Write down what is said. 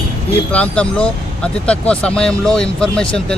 ఈ ప్రాంతంలో అతి తక్కువ సమయంలో ఇన్ఫర్మేషన్.